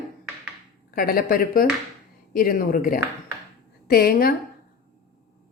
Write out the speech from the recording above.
കടലപ്പരിപ്പ് 200 ഗ്രാം, തേങ്ങ.